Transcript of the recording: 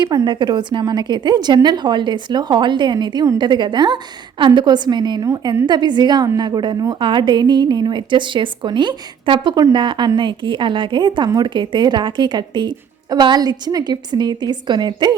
పండగ రోజున మనకైతే జనరల్ హాలిడేస్లో హాలిడే అనేది ఉండదు కదా, అందుకోసమే నేను ఎంత బిజీగా ఉన్నా కూడాను ఆ డేని నేను అడ్జస్ట్ చేసుకొని తప్పకుండా అన్నయ్యకి అలాగే తమ్ముడికి అయితే రాఖీ కట్టి వాళ్ళు ఇచ్చిన గిఫ్ట్స్ని తీసుకొని అయితే.